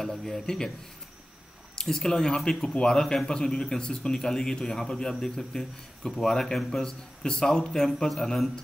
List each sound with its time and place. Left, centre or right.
0.0 s speech: centre
1.8 s speech: centre